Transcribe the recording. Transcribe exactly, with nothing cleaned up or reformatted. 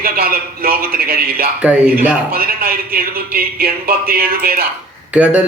കാലം ലോകത്തിന് കഴിയില്ല. കഴിയില്ല. പതിനെണ്ണായിരത്തി എഴുന്നൂറ്റി എൺപത്തി ഏഴ് പേരാണ്. കേട്ടല്ലോ.